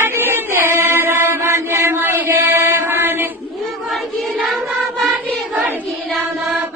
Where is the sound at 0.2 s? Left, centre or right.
Right.